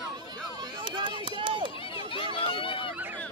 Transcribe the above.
Go, Cami, go!